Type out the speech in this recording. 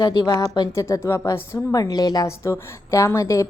दिवा हा पंचतत्वापासून बनलेला असतो. त्यामध्ये.